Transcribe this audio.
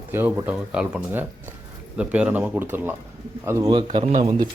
தேவைப்பட்டவங்க கால் பண்ணுங்கள். இந்த பேரை நம்ம கொடுத்துடலாம். அதுபோக கர்ணை வந்து.